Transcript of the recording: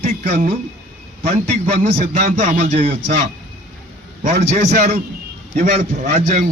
కన్ను పంటికి పన్ను సిద్ధాంతం అమలు చేయొచ్చా? వాళ్ళు చేశారు. ఇవాళ రాజ్యాంగం.